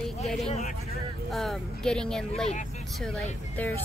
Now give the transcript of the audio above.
Getting in late, so like there's.